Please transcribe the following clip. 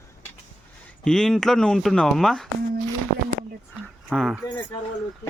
ఈ ఇంట్లో నువ్వు ఉంటున్నావమ్మా? ఇంట్లోనే ఉండొచ్చు.